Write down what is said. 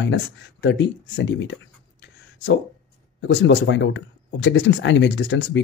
Minus 30 centimeter. So the question was to find out object distance and image distance. We